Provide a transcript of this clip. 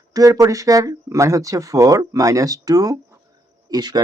Two এর পর square মানে হচ্ছে 4 minus two square.